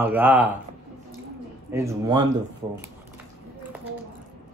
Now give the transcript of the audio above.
My God. It's wonderful.